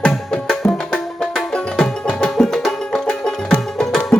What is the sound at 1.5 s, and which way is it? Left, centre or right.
Music, centre.